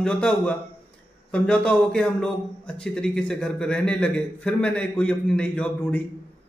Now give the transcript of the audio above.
समझौता हुआ। समझौता होके हम लोग अच्छी तरीके से घर पे रहने लगे। फिर मैंने कोई अपनी नई जॉब ढूंढी।